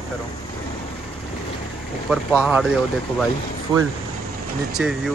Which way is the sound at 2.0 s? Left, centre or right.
Centre.